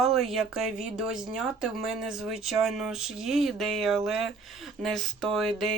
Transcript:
Яке відео зняти? В мене, звичайно ж, є ідея, але не 100 ідей.